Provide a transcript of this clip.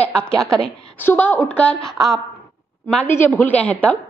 आप क्या करें, सुबह उठकर आप मान लीजिए भूल गए हैं तब।